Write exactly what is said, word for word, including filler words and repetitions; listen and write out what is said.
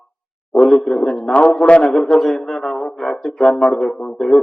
ಹೋಲಿ Crescent. ನಾವು ಕೂಡ ನಗರಸಭೆಯಿಂದ ನಾವು ಪ್ಲಾಸ್ಟಿಕ್ ಬ್ಯಾನ್ ಮಾಡಬೇಕು ಅಂತೇಳಿ.